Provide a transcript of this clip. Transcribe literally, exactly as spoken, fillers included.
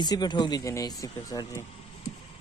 इसी पे ठोक दीजिए ना, इसी पे सर जी।